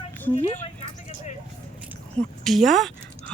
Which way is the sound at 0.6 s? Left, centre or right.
Left.